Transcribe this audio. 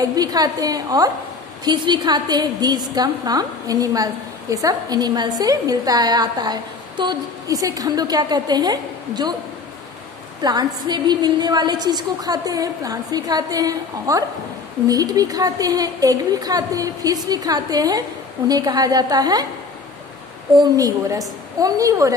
Egg भी खाते हैं और फिश भी खाते हैं। These come from animals, ये सब एनिमल से मिलता है, आता है। तो इसे हम लोग क्या कहते हैं, जो प्लांट से भी मिलने वाले चीज़ को खाते हैं, प्लांट्स भी खाते हैं और मीट भी खाते हैं, एग भी खाते हैं, फिश भी खाते हैं, उन्हें कहा जाता है ओमनीवोरस। ओमनीवोरस।